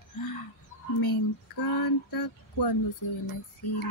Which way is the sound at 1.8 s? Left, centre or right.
Left.